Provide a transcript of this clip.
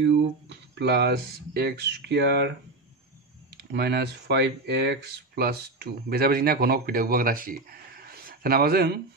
Cube plus x square minus 5x plus 2 बे जाबाय जोंना घनक बिदागुबां राशि। जेनेबा जों।